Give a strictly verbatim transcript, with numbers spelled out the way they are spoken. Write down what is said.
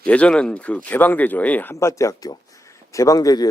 예전은 그 개방대죠. 한밭대학교. 개방대교에.